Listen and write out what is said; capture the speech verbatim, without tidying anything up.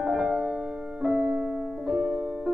(no speech)